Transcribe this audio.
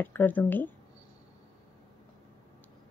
कर दूंगी।